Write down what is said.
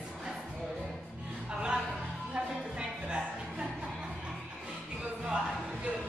Oh, yeah. Hablando. You have him to thank for that. He goes, "No, I feel